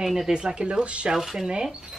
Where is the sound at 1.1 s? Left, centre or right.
Centre.